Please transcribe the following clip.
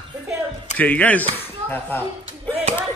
Okay, you guys. Tap out.